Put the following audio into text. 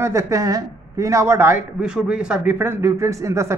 देखते हैं कि in our diet we should be सब different nutrients in the.